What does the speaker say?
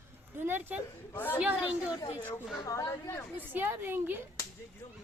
Dönerken siyah rengi ortaya çıkıyor. Bu siyah rengi.